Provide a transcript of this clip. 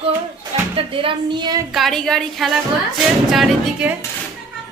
একটা ডেরাম নিয়ে গাড়ি গাড়ি খেলা করছে চারিদিকে।